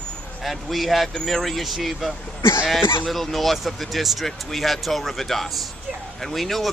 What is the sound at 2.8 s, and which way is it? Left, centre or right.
Speech, left.